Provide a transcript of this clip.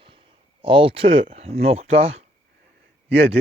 6.7.